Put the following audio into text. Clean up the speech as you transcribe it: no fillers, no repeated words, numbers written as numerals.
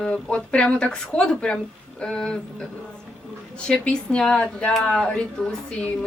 От прямо так сходу, прям ще пісня для Рітусі.